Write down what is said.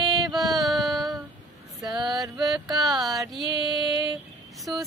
सर्वकार्येषु।